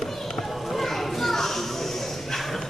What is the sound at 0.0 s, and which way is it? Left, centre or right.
Children playing, centre.